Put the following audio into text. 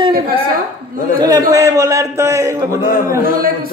¿Qué pasó? No le puede volar todo el No le gustó.